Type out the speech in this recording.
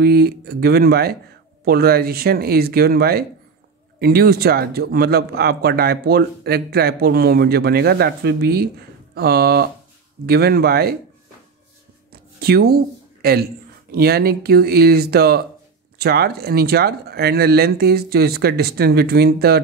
Given by polarization is given by induced charge, मतलब आपका dipole, electric dipole moment जो बनेगा that will be given by QL, यानी Q is the charge, any charge, and the length is जो इसका distance between the